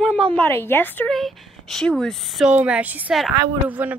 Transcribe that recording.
My mom about it yesterday. She was so mad. She said I would have went up.